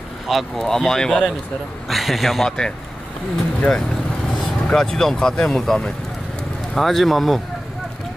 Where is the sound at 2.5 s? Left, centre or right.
Centre.